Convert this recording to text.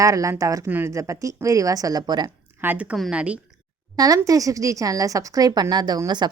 யாரெல்லாம் தவிர்க்கணுன்றதை பற்றி விரிவாக சொல்ல போகிறேன். அதுக்கு முன்னாடி நலம் 360 சேனலை சப்ஸ்கிரைப் பண்ணாதவங்க.